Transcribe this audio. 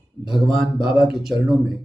भगवान बाबा के चरणों में।